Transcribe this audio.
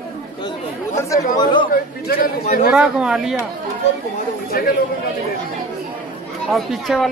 उधर से घुमा लो, पीछे का लीजिए, पूरा घुमा लिया, पीछे के लोगों का भी ले लीजिए। और पीछे वाले।